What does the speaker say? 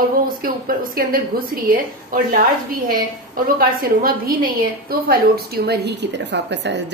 और वो उसके ऊपर उसके अंदर घुस रही है और लार्ज भी है और वो कार्सिनोमा भी नहीं है, तो फाइलोड्स ट्यूमर ही की तरफ आपका।